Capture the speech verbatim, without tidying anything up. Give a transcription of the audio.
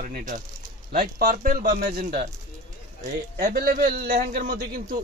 এটা light purple বা magenta. Available লেহেঙ্গার মধ্যে কিন্তু।